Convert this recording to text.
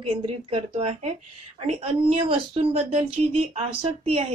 केंद्रित करतो आहे आणि अन्य वस्तूंबद्दलची जी आसक्ती आहे.